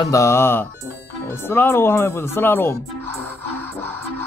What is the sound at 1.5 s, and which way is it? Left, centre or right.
Speech, left.